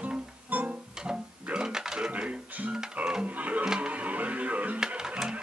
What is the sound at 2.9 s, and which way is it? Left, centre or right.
Music, right.